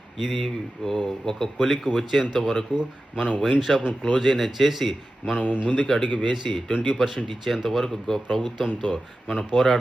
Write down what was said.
ఇది ఒక కొలిక్కి వచ్చేంత వరకు మనం వైన్ షాప్ను క్లోజ్ అయినా చేసి మనం ముందుకు అడుగు వేసి 20% ఇచ్చేంత వరకు ప్రభుత్వంతో మనం.